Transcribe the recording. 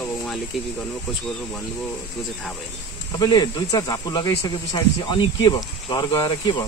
अब उहाँले के के गर्नुभयो, कसो कसो भन्नुभयो, त्यो चाहिँ थाहा भएन। तपाईँले दुई चार झापु लगाइसके पछाडि चाहिँ अनि के भयो? घर गएर के भयो?